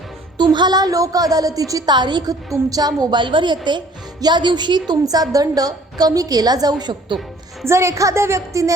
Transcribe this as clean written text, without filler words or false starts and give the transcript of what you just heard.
तुम्हाला लोक अदालतीची तारीख तुमच्या मोबाईलवर येते. या दिवशी तुमचा दंड कमी केला जाऊ शकतो. जर एखाद्या व्यक्तीने